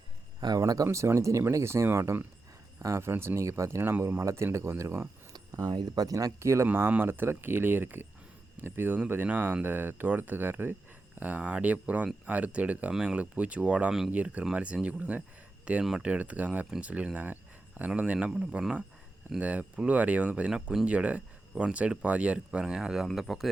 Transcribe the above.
வணக்கம், சிவானி தேனி பண்ணி கிருஷ்ணகிரி மாவட்டம். ஃப்ரெண்ட்ஸ், இன்றைக்கி பார்த்தீங்கன்னா நம்ம ஒரு மலைத்தேனுக்கு வந்திருக்கோம். இது பார்த்திங்கன்னா கீழே மாமரத்தில் கீழே இருக்குது. இப்போ இது வந்து பார்த்திங்கன்னா அந்த தோட்டத்துக்காரரு அடையப்புறம் அறுத்து எடுக்காமல் எங்களுக்கு பூச்சி ஓடாமல் இங்கேயே இருக்கிற மாதிரி செஞ்சு கொடுங்க, தேன் மட்டும் எடுத்துக்காங்க அப்படின்னு சொல்லியிருந்தாங்க. அதனால் வந்து என்ன பண்ண போகிறோம்னா, இந்த புழு அறையை வந்து பார்த்திங்கன்னா குஞ்சோட ஒன் சைடு பாதியாக இருக்குது பாருங்கள், அது அந்த பக்கம்.